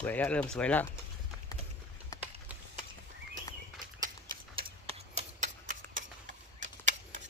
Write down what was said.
สวยแล้วเริ่มสวยแล้ว